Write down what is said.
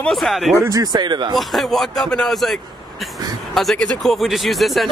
Almost had it. What did you say to them? Well, I walked up and I was like, is it cool if we just use this entrance?